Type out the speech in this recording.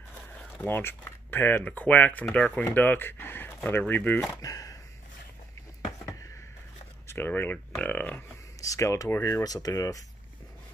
Launchpad McQuack from Darkwing Duck. Another reboot. It's got a regular Skeletor here. What's up the?